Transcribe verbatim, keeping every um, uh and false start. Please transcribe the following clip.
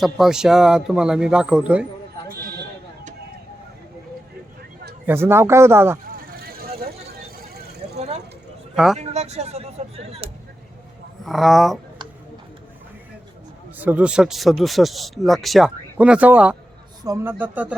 परशा तुम्हाला मी दाखवतोय. याचं नाव काय हो दादा? हा हा सदुसष्ट सदुसष्ट लक्षा. कुणाचा वा? सोमनाथ दत्तात्रय.